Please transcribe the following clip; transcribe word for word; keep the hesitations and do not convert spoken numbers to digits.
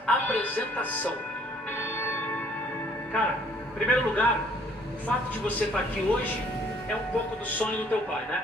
Apresentação. Cara, em primeiro lugar, o fato de você estar aqui hoje é um pouco do sonho do teu pai, né?